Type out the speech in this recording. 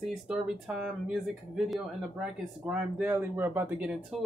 Storytime music video in the brackets Grime Daily. We're about to get into